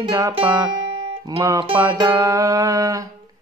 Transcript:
धा पा मा पा दा।